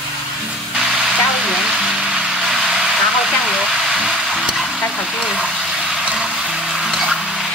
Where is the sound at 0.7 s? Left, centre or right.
Centre.